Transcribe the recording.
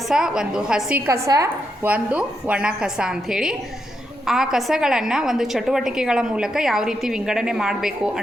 ಒಂದು ಹಸಿ ಕಸ, ಒಂದು ಒಣ ಕಸ ಅಂಥೇಳಿ. ಆ ಕಸಗಳನ್ನು ಒಂದು ಚಟುವಟಿಕೆಗಳ ಮೂಲಕ ಯಾವ ರೀತಿ ವಿಂಗಡಣೆ ಮಾಡಬೇಕು.